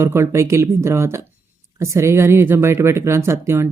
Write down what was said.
ఎవరికోళ్ళు పైకి వెళ్ళిపోయిన తర్వాత. సరే కానీ నిజం బయట పెట్టకురా అని సత్యం.